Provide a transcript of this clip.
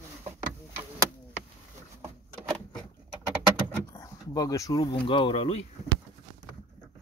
Bagă șurubul în gaura lui.